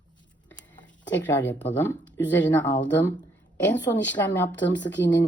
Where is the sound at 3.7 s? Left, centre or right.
Centre.